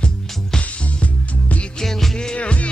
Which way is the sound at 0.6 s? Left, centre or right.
Left.